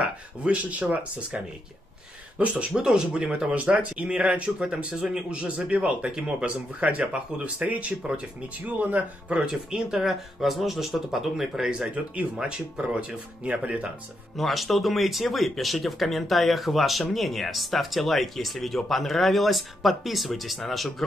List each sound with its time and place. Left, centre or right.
0.0 s speech: right
2.4 s speech: right
2.7 s speech: centre
3.5 s speech: right
6.8 s speech: right
9.3 s speech: right
10.0 s speech: centre
11.9 s speech: right
12.4 s speech: right
14.3 s speech: centre